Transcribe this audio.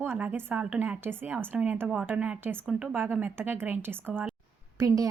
అలాగే సాల్ట్ని యాడ్ చేసి అవసరమైనంత వాటర్ని యాడ్ చేసుకుంటూ బాగా మెత్తగా గ్రైండ్ చేసుకోవాలి. పిండి.